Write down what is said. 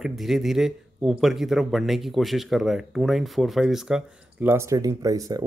धीरे धीरे ऊपर की तरफ बढ़ने की कोशिश कर रहा है। 2945 इसका last trading price है।